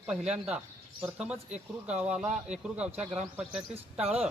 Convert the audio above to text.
पहिल्यांदा प्रथमच एकरू गावच्या ग्रामपंचायतीस टाळं.